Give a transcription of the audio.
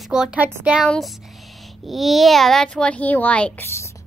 Score touchdowns. Yeah, that's what he likes.